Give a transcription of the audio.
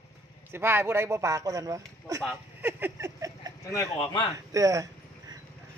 สิพาให้ผู้ใดบ่ปากว่าซั่นวะ บ่ปาก จังได๋ก็ออกมา เด้อ